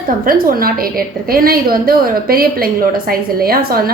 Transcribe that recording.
Circumference 108 எடுத்திருக்கேன். ஏன்னா இது வந்து ஒரு பெரிய பிள்ளைங்களோட சைஸ் இல்லையா? ஸோ அதனால்.